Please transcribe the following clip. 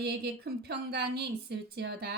너희에게 큰 평강이 있을지어다.